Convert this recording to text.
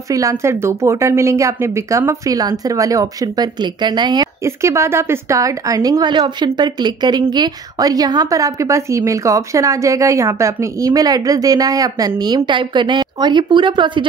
Freelancer दो portal मिलेंगे। आपने become a freelancer वाले ऑप्शन पर क्लिक करना है। इसके बाद आप स्टार्ट अर्निंग वाले ऑप्शन पर क्लिक करेंगे और यहाँ पर आपके पास ईमेल का ऑप्शन आ जाएगा। यहाँ पर अपने ईमेल एड्रेस देना है, अपना नेम टाइप करना है और ये पूरा प्रोसीजर।